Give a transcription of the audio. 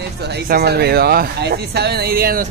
Se me olvidó. Ahí sí saben, ahí díganos.